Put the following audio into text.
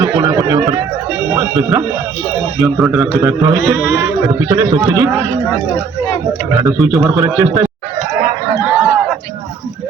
বলের উপর নিয়ন্ত্রণ মিশ্রা নিয়ন্ত্রণটা রাখতে ব্যর্থ হয়েছে। একটু পিছনে সত্যজিৎ, একটা সুইচ ওভার করার চেষ্টা।